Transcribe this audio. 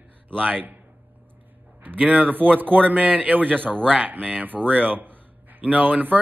Like, beginning of the fourth quarter, man, it was just a wrap, man, for real. You know, in the first